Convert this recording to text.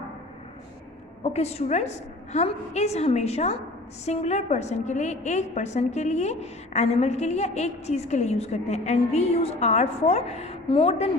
Okay students, हम is हमेशा singular person के लिए, एक पर्सन के लिए, एनिमल के लिए, एक चीज़ के लिए यूज़ करते हैं and we use are for more than।